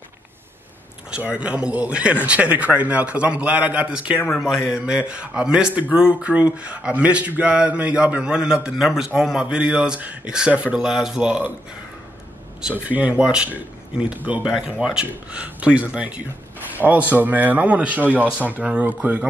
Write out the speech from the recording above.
Sorry, man, I'm a little energetic right now because I'm glad I got this camera in my hand, man. I missed the Groove Crew. I missed you guys, man. Y'all been running up the numbers on my videos, except for the last vlog. So if you ain't watched it, you need to go back and watch it. Please and thank you. Also, man, I want to show y'all something real quick.